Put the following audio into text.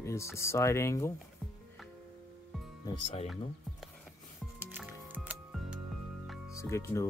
Is the side angle. There's side angle. Shigekino